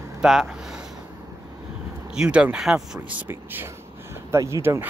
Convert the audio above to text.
That you don't have free speech, that you don't